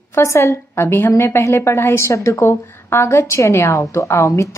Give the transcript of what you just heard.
फसल, अभी हमने पहले पढ़ा इस शब्द को। आगच्छ यानी आओ, तो आओ मित्र।